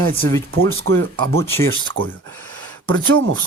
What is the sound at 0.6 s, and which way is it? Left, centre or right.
Speech, right.